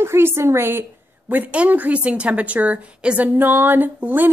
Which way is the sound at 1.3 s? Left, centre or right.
Right.